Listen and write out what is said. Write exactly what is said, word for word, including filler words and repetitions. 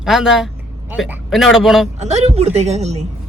അതെന്താ? പിന്നെ എവിടെ പോണം? അന്നൊരു കൊടുത്തേക്കല്ലേ.